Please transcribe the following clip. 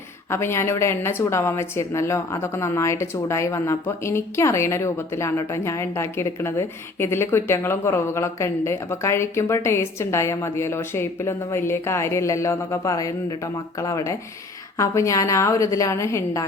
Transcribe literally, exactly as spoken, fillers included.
അപ്പോൾ ഞാനിവിടെ എണ്ണ ചൂടാവാൻ വെച്ചിരുന്നല്ലോ, അതൊക്കെ നന്നായിട്ട് ചൂടായി വന്നപ്പോൾ എനിക്കറിയണ രൂപത്തിലാണ് കേട്ടോ ഞാൻ ഉണ്ടാക്കിയെടുക്കുന്നത്. ഇതിൽ കുറ്റങ്ങളും കുറവുകളൊക്കെ ഉണ്ട്. അപ്പോൾ കഴിക്കുമ്പോൾ ടേസ്റ്റ് ഉണ്ടായാൽ മതിയല്ലോ, ഷേപ്പിലൊന്നും വലിയ കാര്യമില്ലല്ലോ എന്നൊക്കെ പറയുന്നുണ്ട് കേട്ടോ മക്കളവിടെ. അപ്പോൾ ഞാൻ ആ ഒരു ഇതിലാണ് ഉണ്ടാക്കുന്നത്.